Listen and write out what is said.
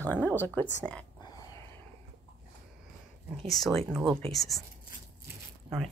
And that was a good snack. And he's still eating the little pieces. All right.